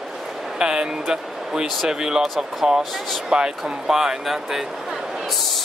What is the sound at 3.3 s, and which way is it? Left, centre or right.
Speech, centre.